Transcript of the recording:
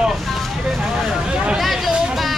3500。